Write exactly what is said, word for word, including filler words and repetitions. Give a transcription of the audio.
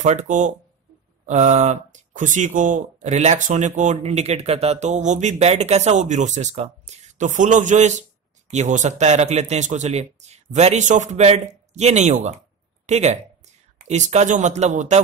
Comfort को, आ, खुशी को, रिलैक्स होने को इंडिकेट करता, तो वो भी बेड कैसा, वो भी रोसेस का। तो full of Joyce ये हो सकता है, रख लेते हैं इसको। चलिए, very soft bed ये नहीं होगा, ठीक है। इसका जो मतलब होता है।